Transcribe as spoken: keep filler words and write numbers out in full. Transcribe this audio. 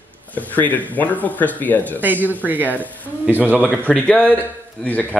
I've created wonderful crispy edges. They do look pretty good. These ones are looking pretty good. These are kind